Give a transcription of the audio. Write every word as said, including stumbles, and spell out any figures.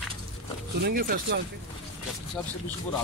सुनेंगे फैसला आके। कैप्टन साहब से भी सुबह।